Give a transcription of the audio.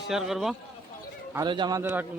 Share করবো। আর ওই যে আমাদের।